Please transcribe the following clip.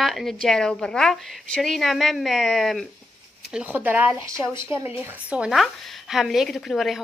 نتجاراو برا، شرينا même الخضرة، الحشاوش كامل اللي خصونا. هامليك دوك نوريهم.